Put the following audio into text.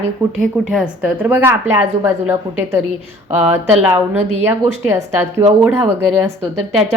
कुठे कुठे असतं? तर बघा, आपल्या आजूबाजूला कुठेतरी तलाव, नदी या गोष्टी असतात किंवा ओढा वगैरे असतो, तर त्याच्या.